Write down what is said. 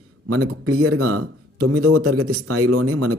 మనకు క్లియర్గా 9వ తరగతి స్థాయిలోనే మనకు.